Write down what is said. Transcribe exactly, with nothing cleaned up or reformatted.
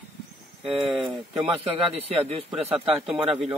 É, tenho mais que agradecer a Deus por essa tarde tão maravilhosa.